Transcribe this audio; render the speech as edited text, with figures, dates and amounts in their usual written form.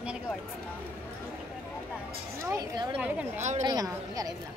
നിനക്ക് കുഴപ്പമുണ്ടോ? കഴുകണോ? എനിക്കറിയത്തില്ല.